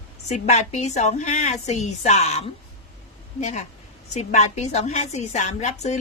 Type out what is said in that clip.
10 บาทปี 2543เนี่ยค่ะ10 บาทปี 2543รับซื้อ